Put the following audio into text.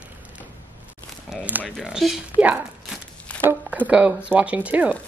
Oh my gosh. Just, yeah. Oh, Coco is watching too.